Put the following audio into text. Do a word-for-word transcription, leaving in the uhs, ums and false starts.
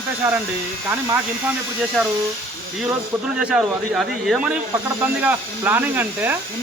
చంపేశారండి. కానీ మాకు ఇన్ఫార్మ్ ఎప్పుడు చేశారు? ఈ రోజు పొద్దున చేశారు. అది అది ఏమని పకడ్బందీగా ప్లానింగ్ అంటే.